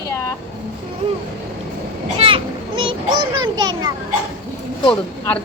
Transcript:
या. मी तोडून देणार. तोडून. अर्ध.